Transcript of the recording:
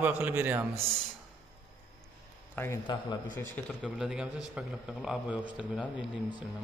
Qilib beryapmiz. Tagini taxlab, o'sha shkaturka bo'ladigan bo'lsa, shpaklovka qilib oboy yopishtirib beramiz 50 ming so'mdan.